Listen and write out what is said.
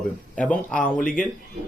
এবং আওয়ামী লীগের।